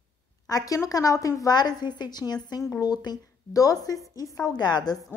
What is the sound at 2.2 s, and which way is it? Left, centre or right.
Speech, right.